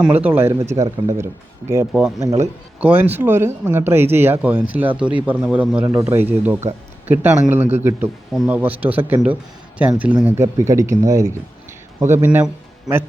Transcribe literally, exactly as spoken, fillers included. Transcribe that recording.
നമ്മൾ തൊള്ളായിരം വെച്ച് കറക്കേണ്ടി വരും. ഓക്കെ, അപ്പോൾ നിങ്ങൾ കോയിൻസ് ഉള്ളവർ നിങ്ങൾ ട്രൈ ചെയ്യുക. കോയിൻസ് ഇല്ലാത്തവർ ഈ പറഞ്ഞ പോലെ ഒന്നോ രണ്ടോ ട്രൈ ചെയ്ത് നോക്കുക. കിട്ടുകയാണെങ്കിൽ നിങ്ങൾക്ക് കിട്ടും. ഒന്നോ ഫസ്റ്റോ സെക്കൻഡോ ചാൻസിൽ നിങ്ങൾക്ക് എപ്പിക്ക് അടിക്കുന്നതായിരിക്കും. ഓക്കെ, പിന്നെ.